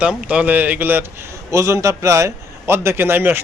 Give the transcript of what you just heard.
তাহলে এগুলোর ওজনটা প্রায় অর্ধেকে নামে আসতো।